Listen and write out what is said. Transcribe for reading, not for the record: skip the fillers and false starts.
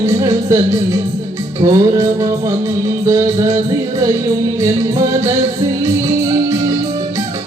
തൻ ഘോരമന്ധത നിറയും എൻ മനസ്സിൽ.